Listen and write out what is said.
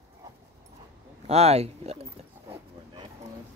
Ai.